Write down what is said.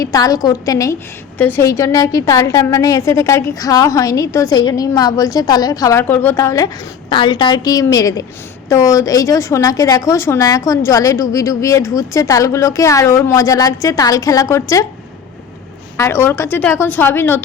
তাল করতে নেই, তো সেই জন্য আর কি তালটা মানে এসে থেকে আর কি খাওয়া হয়নি। তো সেই জন্যই মা বলছে তালের খাবার করবো, তাহলে তালটা আর কি মেরে দে। তো এই যে সোনাকে দেখো, সোনা এখন জলে ডুবিয়ে ডুবিয়ে ধুচ্ছে তালগুলোকে, আর ওর মজা লাগছে, তাল খেলা করছে। আর ওর কাছে তো এখন সবই নতুন।